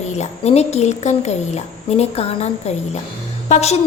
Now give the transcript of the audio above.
കഴിയില്ല, നിന്നെ കേൾക്കാൻ കഴിയില്ല, നിന്നെ കാണാൻ കഴിയില്ല. പക്ഷെ.